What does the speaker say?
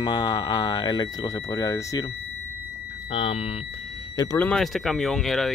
Eléctrico, se podría decir. El problema de este camión era de